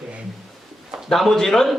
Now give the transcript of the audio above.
나머지는.